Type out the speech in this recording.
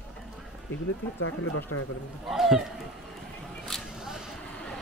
এগুলো থেকে চা খেলে 10 টাকা করে।